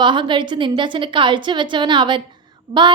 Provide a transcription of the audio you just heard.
വിവാഹം കഴിച്ച് നിന്റെ അച്ഛന് കാഴ്ച വെച്ചവനവൻ.